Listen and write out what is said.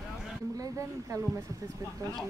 Και μου λέει δεν καλούμε σε αυτές τις περιπτώσεις.